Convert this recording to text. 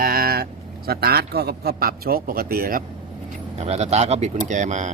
สตาร์ทก็ปรับโช้คปกติครับ เวลาสตาร์ทก็บิดกุญแจมา